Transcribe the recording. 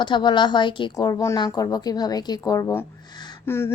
কথা বলা হয় কি করব না করব, কিভাবে কি করব।